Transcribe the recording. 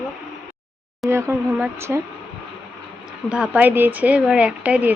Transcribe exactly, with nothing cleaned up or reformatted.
এখন ঘুমাচ্ছে, ভাপাই দিয়েছে, এবার একটাই দিয়েছে।